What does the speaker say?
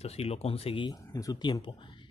Eso sí lo conseguí en su tiempo.